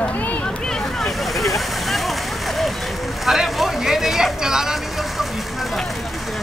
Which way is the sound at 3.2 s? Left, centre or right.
Centre.